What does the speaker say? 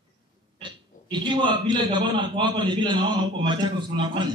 Ikiwa vile gavana kwa hapa ni vile naona huko Machakos tunafanya.